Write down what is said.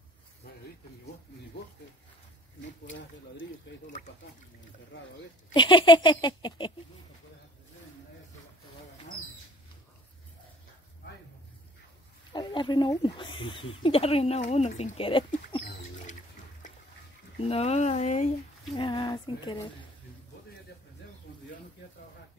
Bueno, viste, ni vos que no podés hacer ladrillos, que ahí solo pasás encerrado a veces. Nunca puedes aprender, mira, ya te va ganando. Ay, Ya arruinó uno. Ya arruinó uno sin querer. No, a ella. Ah, sin querer. Vos deberías de aprender cuando yo no quiera trabajar aquí.